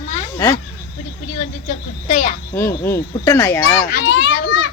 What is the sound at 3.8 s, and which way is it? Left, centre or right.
Speech, left.